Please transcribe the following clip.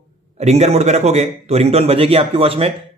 Ringer mode पे रखोगे तो रिंगटोन बजेगी आपकी वॉच में।